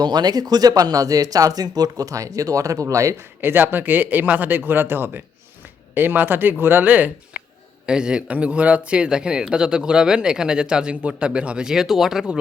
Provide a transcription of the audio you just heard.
এবং অনেকে খুঁজে পান না যে চার্জিং পোর্ট কোথায়, যেহেতু ওয়াটারপ্রুফ লাইট। এই যে আপনাকে এই মাথাটি ঘোরাতে হবে, এই মাথাটি ঘোরালে, এই যে আমি ঘোরাচ্ছি, দেখেন এটা যত ঘোরাবেন এখানে যে চার্জিং পোর্টটা বের হবে। যেহেতু ওয়াটারপ্রুফ।